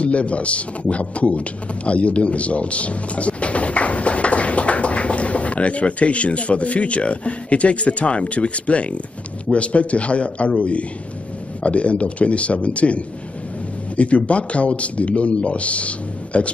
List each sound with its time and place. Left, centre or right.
0.0 s a man's voice: left